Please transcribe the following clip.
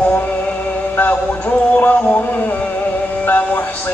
أجورهن.